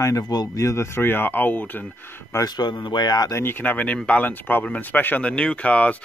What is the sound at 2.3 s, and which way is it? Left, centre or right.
Speech, left.